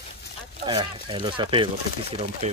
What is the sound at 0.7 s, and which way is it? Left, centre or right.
Speech, centre.